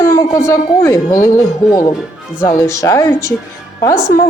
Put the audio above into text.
Козакові голили голову, залишаючи пасма.